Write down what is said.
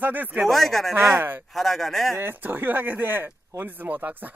ですけど。弱いからね、はい。腹がね。ね、というわけで、本日もたくさん。